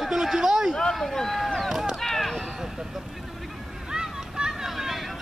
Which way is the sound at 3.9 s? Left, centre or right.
Right.